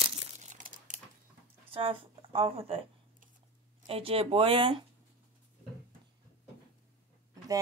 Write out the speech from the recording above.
Start off with a AJ Bouye.